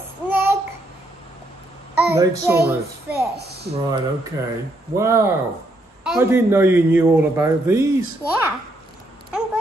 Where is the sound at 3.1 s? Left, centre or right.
Right.